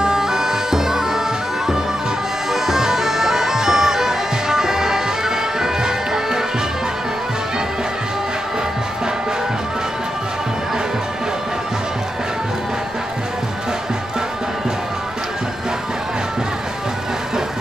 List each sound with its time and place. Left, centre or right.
0.0 s bagpipes: right
2.5 s bagpipes: centre